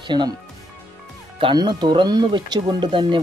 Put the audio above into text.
കണ്ണു തുറന്നു വെച്ചുകൊണ്ട് തന്നെ.